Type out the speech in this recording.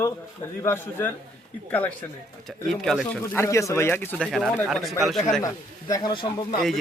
রিভা সুজের ঈদ কালেকশনে। আচ্ছা, ঈদ কালেকশন। আর কি আছে ভাইয়া? কিছু দেখান, আর কিছু কালেকশন দেখান। দেখানো সম্ভব না। এই যে।